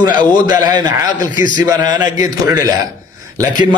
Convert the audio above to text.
Awooddaa lahayna caaqilkiisii baan anaa geed ku xidhi lahaa, laakiin.